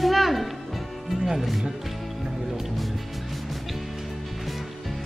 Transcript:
Nilalaglag. Anong niloko mo yan?